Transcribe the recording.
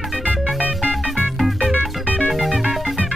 (no speech)